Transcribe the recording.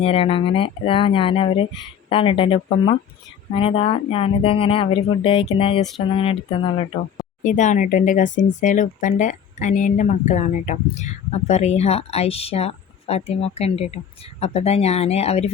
തരാണ്. അങ്ങനെ ഇതാ ഞാനവർ ഇതാണ് കേട്ടോ എന്റെ ഉപ്പമ്മ. അങ്ങനെ ഇതാ ഞാനിതങ്ങനെ അവർ ഫുഡ് കഴിക്കുന്ന ജസ്റ്റ് ഒന്നിങ്ങനെ എടുത്തെന്നുള്ളൂ കേട്ടോ. ഇതാണ് കേട്ടോ എന്റെ കസിൻസുകൾ, ഉപ്പന്റെ അനിയന്റെ മക്കളാണ് കേട്ടോ. അപ്പോൾ റീഹ, ഐഷ, ഫാത്തിമ ഒക്കെ ഉണ്ട് കേട്ടോ. അപ്പോൾ ഇതാ ഞാൻ അവർ.